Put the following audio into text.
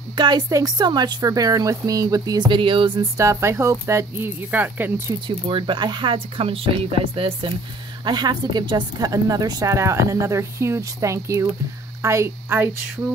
Guys, thanks so much for bearing with me with these videos and stuff. I hope that you're not getting too bored, but I had to come and show you guys this, and I have to give Jessica another shout out and another huge thank you. I truly